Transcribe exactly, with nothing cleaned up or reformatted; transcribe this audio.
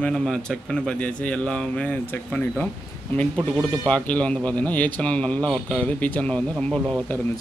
நம்ம செக் பண்ணி பார்த்தியாச்சு, எல்லாமே செக் பண்ணிட்டோம். நம்ம இன்புட் கொடுத்து பார்க்கையில வந்து பார்த்திங்கன்னா ஏ சேனல் நல்லா ஒர்க் ஆகுது, பி சேனல் வந்து ரொம்ப லோவாக தான் இருந்துச்சு.